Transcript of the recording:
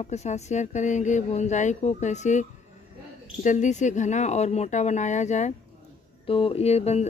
आपके साथ शेयर करेंगे बोनसाई को कैसे जल्दी से घना और मोटा बनाया जाए। तो ये